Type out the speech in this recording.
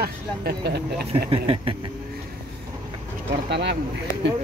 Kwarta lang.